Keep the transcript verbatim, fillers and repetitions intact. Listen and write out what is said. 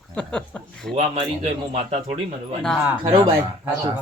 ભુવા મરી જાય, હું માતા થોડી મરવાની. ખરું ભાઈ, સાચું.